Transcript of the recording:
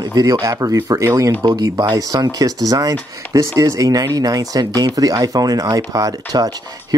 Video app review for Alien Boogie by Sunkiss Designs. This is a 99-cent game for the iPhone and iPod Touch.